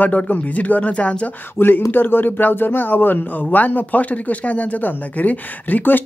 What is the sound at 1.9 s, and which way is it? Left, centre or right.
Speech, left.